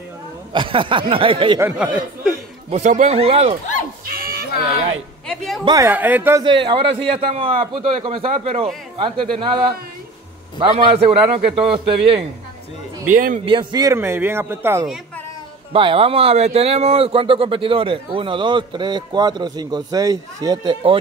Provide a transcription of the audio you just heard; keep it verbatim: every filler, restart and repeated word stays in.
No, es que yo no. Vos sos buen jugador. Ay, ay, ay. Vaya, entonces ahora sí ya estamos a punto de comenzar, pero antes de nada, vamos a asegurarnos que todo esté bien. Sí. Bien, bien firme y bien apretado. Vaya, vamos a ver, tenemos cuántos competidores. uno, dos, tres, cuatro, cinco, seis, siete, ocho.